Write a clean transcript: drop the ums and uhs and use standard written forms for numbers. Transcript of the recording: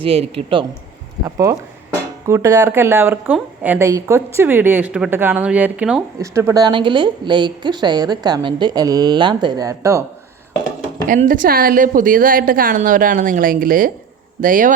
രുചിയായിരിക്കും കേട്ടോ. അപ്പോൾ കൂട്ടുകാർക്ക് എല്ലാവർക്കും എന്റെ ഈ കൊച്ചു വീഡിയോ ഇഷ്ടപ്പെട്ട് കാണുമെന്ന് വിചാരിക്കണു. ഇഷ്ടപ്പെടുകയാണെങ്കിൽ like, share, comment എല്ലാം തരാം കേട്ടോ. എന്റെ ചാനൽ പുതിയതായിട്ട് കാണുന്നവരാണ് നിങ്ങളെങ്കിൽ ദയവായി.